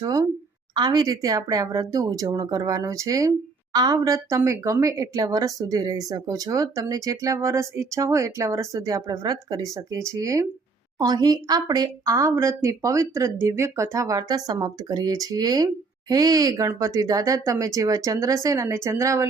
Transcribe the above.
આવી રીતે આપણે આ વ્રતનું ઉજવણું કરવાનું છે. આ વ્રત તમે ગમે એટલા વર્ષ સુધી રહી શકો છો. તમને જેટલા વર્ષ ઈચ્છા હોય એટલા વર્ષ સુધી આપણે વ્રત કરી શકીએ છીએ. અહીં આપણે આ વ્રતની પવિત્ર દિવ્ય કથા વાર્તા સમાપ્ત કરીએ છીએ. હે ગણપતિ દાદા, તમે જેવા ચંદ્રસેન અને ચંદ્રાવલી.